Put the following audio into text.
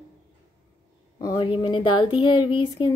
और ये मैंने डाल दी है अरवी इसके।